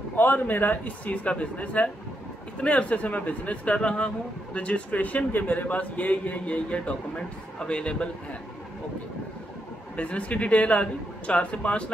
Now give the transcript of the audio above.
और मेरा इस चीज़ का बिज़नेस है, इतने अरसे से मैं बिज़नेस कर रहा हूँ, रजिस्ट्रेशन के मेरे पास ये डॉक्यूमेंट्स अवेलेबल हैं। ओके, बिज़नेस की डिटेल आ गई, 4 से 5।